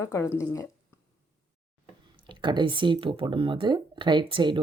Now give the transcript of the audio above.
குழந்தைங்க. கடைசி பூ போடும்போது ரைட் சைடு.